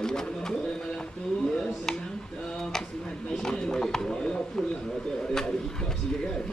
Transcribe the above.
Yang pada malam tu menang persembahan terbaik. Baik. Walaupun lah ada hiccup sikit kan.